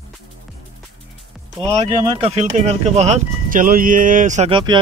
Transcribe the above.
तो आ गया मैं कफिल के घर के बाहर। चलो ये सगा।